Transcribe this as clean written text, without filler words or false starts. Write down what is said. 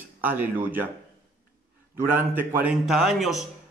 Aleluya. Durante 40 años